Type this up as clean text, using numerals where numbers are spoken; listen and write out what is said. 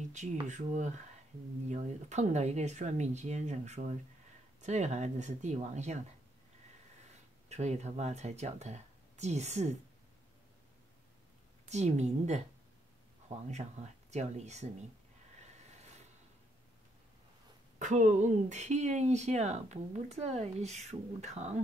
据说有碰到一个算命先生说，这孩子是帝王相的，所以他爸才叫他济世济民的皇上啊，叫李世民。恐天下不再书堂。